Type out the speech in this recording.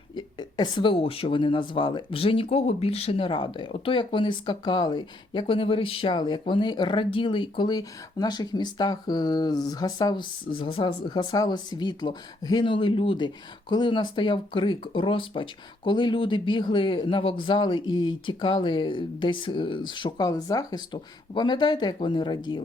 СВО, що вони назвали, вже нікого більше не радує. Ото як вони скакали, як вони верещали, як вони раділи, коли в наших містах згасало світло, гинули люди, коли у нас стояв крик, розпач, коли люди бігли на вокзали і тікали, десь шукали захисту. Ви пам'ятаєте, як вони раділи?